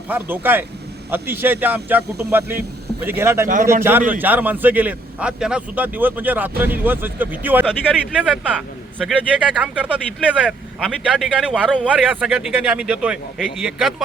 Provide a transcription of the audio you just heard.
फार धोका आहे अतिशय. त्या आमच्या कुटुंबातली म्हणजे गेल्या टायमिंगमध्ये चार चार माणसं गेलेत. आज त्यांना सुद्धा दिवस म्हणजे रात्र आणि दिवस इतकं भीती वाटत. अधिकारी इथलेच आहेत ना सगळे, जे काय काम करतात इथलेच आहेत. आम्ही त्या ठिकाणी वारंवार या सगळ्या ठिकाणी आम्ही देतोय. हे एकाच.